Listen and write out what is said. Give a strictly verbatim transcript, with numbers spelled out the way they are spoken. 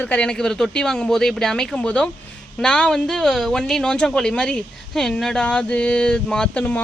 இருக்காரு. எனக்கு இவர் தொட்டி வாங்கும் போது, இப்படி அமைக்கும் போதும், நான் வந்து ஒன்லி நோஞ்சங்கோழி மாதிரி, என்னடா அது மாற்றணுமா?